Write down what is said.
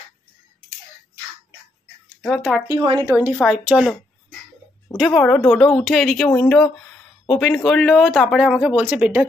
এখন 30 হয়নি, 25। চলো উঠে পড়ো। ডোডো উঠে এদিকে উইন্ডো ওপেন করলো, তারপরে আমাকে বলছে বেডটা।